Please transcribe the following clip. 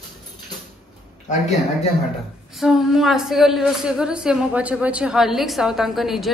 ଆଜ୍ଞା madam. Show ମୁଁ ଆସିଗଲି ରୋଷେଇ ଘରୁ, ସେ ମୋ ପଛେ ପଛେ ହର୍ଲିକ୍ସ ଆଉ ତାଙ୍କ ନିଜ।